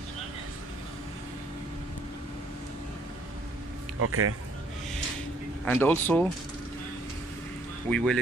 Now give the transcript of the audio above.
Okay, and also we will